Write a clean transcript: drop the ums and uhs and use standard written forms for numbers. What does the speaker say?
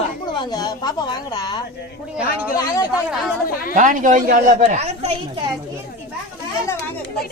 கூப்பிடுவாங்க. பாப்பா வாங்கடா. காணிக்க வைங்க, அவ்வளோ பேர். வாங்க.